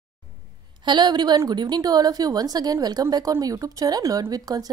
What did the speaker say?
Hello everyone, good evening to all of you. Once again welcome back on my YouTube channel Learn with Concept.